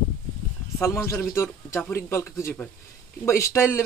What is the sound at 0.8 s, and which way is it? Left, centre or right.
Speech, left.